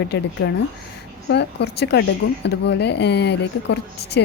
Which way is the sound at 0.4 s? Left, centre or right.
Left.